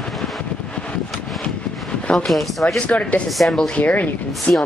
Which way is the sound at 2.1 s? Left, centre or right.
Centre.